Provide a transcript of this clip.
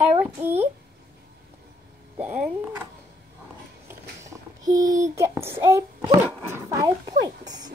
Eric E. Then he gets a point, 5 points.